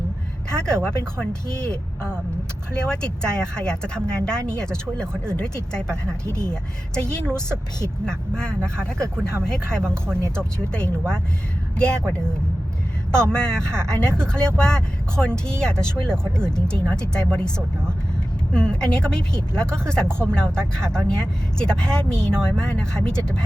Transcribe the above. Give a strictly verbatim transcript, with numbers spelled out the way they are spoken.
ถ้าเกิดว่าเป็นคนที่เอิ่มเขาเรียกว่าจิตใจอะค่ะอยากจะทำงานด้านนี้อยากจะช่วยเหลือคนอื่นด้วยจิตใจปรารถนาที่ดีอะจะยิ่งรู้สึกผิดหนักมากนะคะ ถ้าเกิดคุณทำให้ใครบางคนเนี่ยจบชีวิตตัวเองหรือว่าแย่กว่าเดิม ต่อมาค่ะ อันนี้คือเขาเรียกว่าคนที่อยากจะช่วยเหลือคนอื่นจริงๆเนาะจิตใจบริสุทธิ์เนาะอืมอันนี้ก็ไม่ผิดแล้วก็คือสังคมเราแต่ค่ะตอนนี้จิตแพทย์มีน้อยมากนะคะ มีจิตแพ